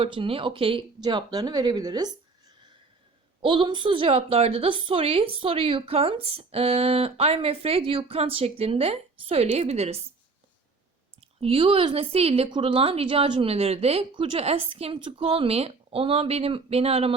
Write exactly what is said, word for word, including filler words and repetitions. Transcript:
Certainly, okay cevaplarını verebiliriz. Olumsuz cevaplarda da sorry, sorry you can't, I'm afraid you can't şeklinde söyleyebiliriz. You öznesi ile kurulan rica cümleleri de could you ask him to call me? Ona benim beni araması.